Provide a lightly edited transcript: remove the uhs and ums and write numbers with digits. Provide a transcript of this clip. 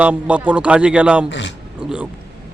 বা কোনো কাজে গেলাম।